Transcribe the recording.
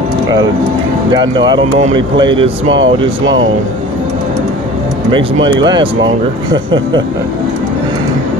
Y'all know I don't normally play this small this long. Makes money last longer.